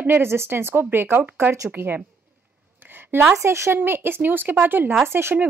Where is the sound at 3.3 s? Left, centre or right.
Right.